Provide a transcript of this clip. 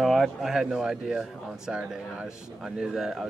No, I had no idea on Saturday. I knew that I